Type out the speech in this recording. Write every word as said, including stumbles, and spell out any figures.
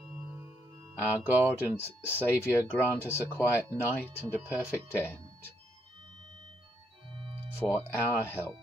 Our God and Saviour, grant us a quiet night and a perfect end. For our help.